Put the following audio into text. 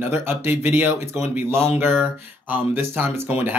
Another update video. It's going to be longer. This time it's going to